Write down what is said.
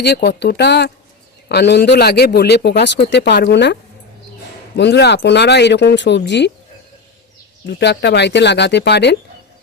যে কতটা আনন্দ লাগে বলে প্রকাশ করতে পারবো না। বন্ধুরা, আপনারা এরকম সবজি দুটো একটা বাড়িতে লাগাতে পারেন।